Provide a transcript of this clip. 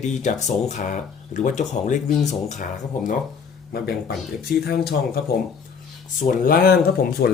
ดีจากสงขลาหรือว่าเจ้าของเลขวิ่งสงขลาครับผมเนาะมาแบ่งปัน FC ทางช่องครับผม ส่วนล่างครับผมส่วน